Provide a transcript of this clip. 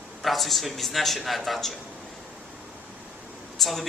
Pracuj w swoim biznesie na etacie. Co